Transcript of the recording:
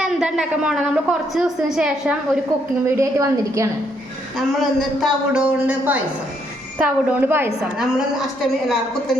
എന്താ ഉണ്ടാക്കാൻ പോണത്? നമ്മൾ കുറച്ച് ദിവസത്തിന് ശേഷം ഒരു കുക്കിംഗ് വീഡിയോ ആയിട്ട് വന്നിരിക്കുകയാണ്. നമ്മളിന്ന് തവിടുകൊണ്ട് പായസം. തവിടുകൊണ്ട് പായസം. നമ്മൾ അഷ്ടമി അല്ല, പുത്തൻ.